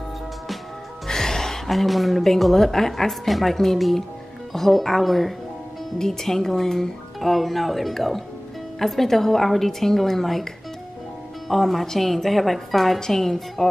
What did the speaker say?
I didn't want them to bangle up. I spent like maybe a whole hour detangling. Oh no, there we go. I spent the whole hour detangling like all my chains. I had like 5 chains.